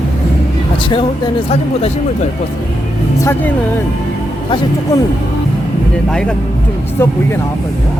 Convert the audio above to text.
제가 볼 때는 사진보다 실물이 더 예뻤어요. 사진은 사실 조금 이제 나이가 좀 있어 보이게 나왔거든요.